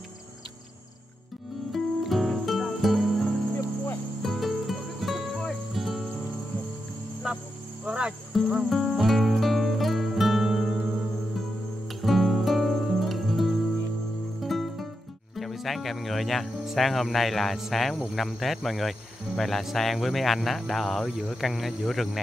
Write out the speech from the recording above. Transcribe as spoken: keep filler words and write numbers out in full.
Chào buổi sáng cả mọi người nha. Sáng hôm nay là sáng mùng năm Tết mọi người. Vậy là Sang với mấy anh á, đã ở giữa căn giữa rừng này.